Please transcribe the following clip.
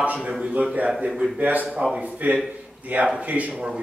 Option that we looked at that would best probably fit the application where we